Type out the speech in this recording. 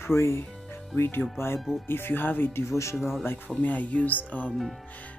Pray, read your Bible. If you have a devotional, like for me, I use